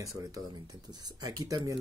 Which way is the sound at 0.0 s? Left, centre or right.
Centre.